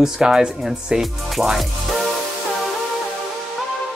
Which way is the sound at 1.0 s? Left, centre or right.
Centre.